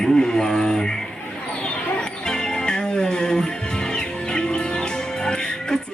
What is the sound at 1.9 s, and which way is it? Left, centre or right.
Music, centre.